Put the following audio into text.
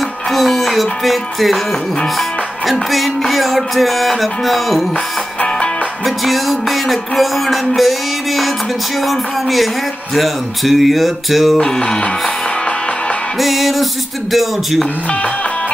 Pull your pigtails and pin your turn up nose. But you've been a grown and baby, it's been shown from your head down to your toes. Little sister, don't you?